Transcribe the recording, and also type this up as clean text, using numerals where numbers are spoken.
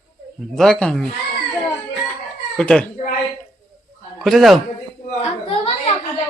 जा का मी कुठे कुठे जाऊ?